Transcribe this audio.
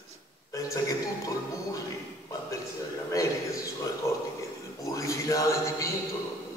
Pensa che tutto il Burri, ma persino in America si sono accorti che il Burri finale dipinto non